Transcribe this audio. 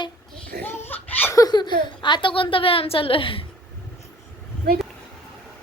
आता कोणता व्यायाम चालू आहे?